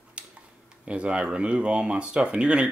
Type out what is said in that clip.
As I remove all my stuff. And you're gonna